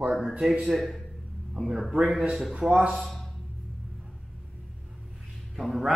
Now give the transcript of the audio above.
Partner takes it. I'm going to bring this across, come around.